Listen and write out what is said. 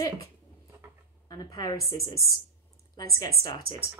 And a pair of scissors. Let's get started.